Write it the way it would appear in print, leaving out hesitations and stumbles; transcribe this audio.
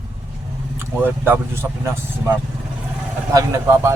OFW sa Pinas, si Mark. At laging nagpapaalala.